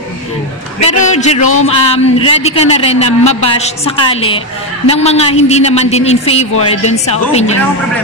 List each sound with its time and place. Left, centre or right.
0.8 s a woman's voice: centre